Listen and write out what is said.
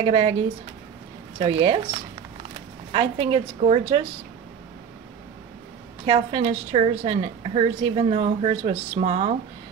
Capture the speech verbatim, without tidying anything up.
Baggies. So yes, I think it's gorgeous. Cal finished hers, and hers, even though hers was small,